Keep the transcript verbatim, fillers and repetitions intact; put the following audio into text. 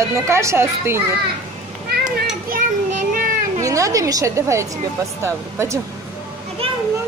Одну каша остынет. Не надо мешать? Давай я тебе поставлю. Пойдем.